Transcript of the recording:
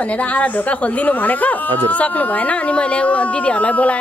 भनेर आएर ढोका खोलिदिनु भनेको सक्नु भएन। अनि मैले दिदीहरूलाई बोलाएर।